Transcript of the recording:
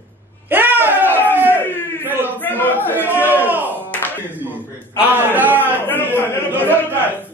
Hey! Penalty! Ah, yellow card, yellow card, yellow card.